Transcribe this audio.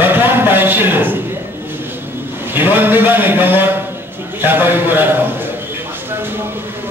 প্ৰথম পাইছিলোঁ জীৱন বীমা নিগমত চাকৰি কৰাৰ সময়ত।